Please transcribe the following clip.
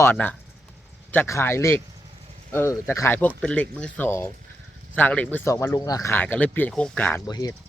อนน่ะ จะขายเหล็ก จะขายพวกเป็นเหล็กมือสอง สั่งเหล็กมือสองมาลงราขาย ก็เลยเปลี่ยนโครงการบ่เฮ็ด